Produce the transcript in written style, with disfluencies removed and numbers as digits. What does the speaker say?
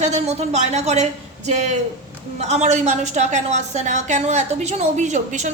বাচ্চাদের মতন বায়না করে যে আমার ওই মানুষটা কেন আসছে না, কেন এত ভীষণ অভিযোগ, ভীষণ।